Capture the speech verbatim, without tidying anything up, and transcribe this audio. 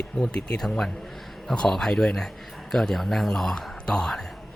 นู่นติดนี่ทั้งวัน ต้องขออภัยด้วยนะ ก็เดี๋ยวนั่งรอต่อนะ